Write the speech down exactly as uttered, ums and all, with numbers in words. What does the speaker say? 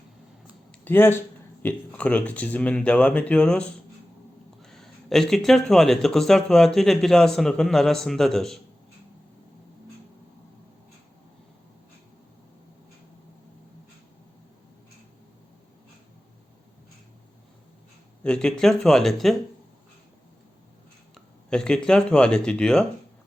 Diğer kroki çizimini devam ediyoruz. Erkekler tuvaleti kızlar tuvaleti ile bir A sınıfının arasındadır. Erkekler tuvaleti, erkekler tuvaleti diyor.